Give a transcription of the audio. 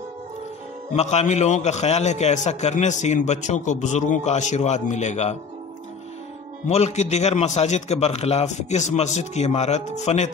मकामी लोगों का ख्याल है कि ऐसा करने से इन बच्चों को बुज़ुर्गों का आशीर्वाद मिलेगा। मुल्क की दीगर मसाजिद के बरखिलाफ़ इस मस्जिद की इमारत फ़न।